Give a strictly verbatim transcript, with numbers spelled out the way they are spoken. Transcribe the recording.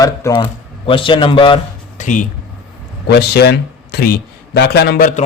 ત્રણ question number three question three દાખલા number ત્રણ.